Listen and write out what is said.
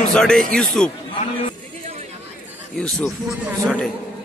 শটে ইউসুফ, ইউসুফ শটে।